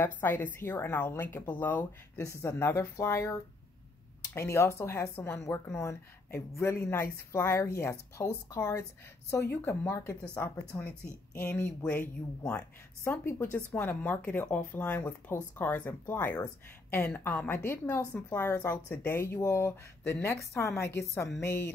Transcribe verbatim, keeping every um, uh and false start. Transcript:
Website is here and I'll link it below. This is another flyer. And he also has someone working on a really nice flyer. He has postcards, so you can market this opportunity any way you want. Some people just want to market it offline with postcards and flyers. And um, I did mail some flyers out today, you all. The next time I get some made,